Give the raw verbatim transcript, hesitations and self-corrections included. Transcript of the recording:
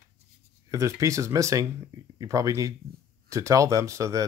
If there's pieces missing, you probably need to tell them so that